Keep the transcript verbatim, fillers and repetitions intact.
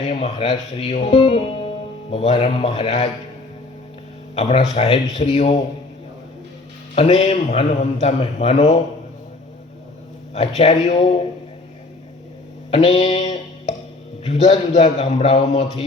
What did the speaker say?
મહારાજશ્રીઓ, બબારામ મહારાજ, આપણા સાહેબશ્રીઓ અને માનવંતા મહેમાનો, આચાર્યો અને જુદા જુદા ગામડાઓમાંથી.